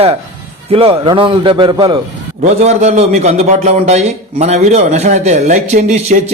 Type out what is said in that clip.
Kilo 270 రూపాయలు. రోజువారీ ధరలు మీకు అందుబాటులో ఉంటాయి. మన వీడియో నచ్చినట్లయితే లైక్ చేయండి, షేర్.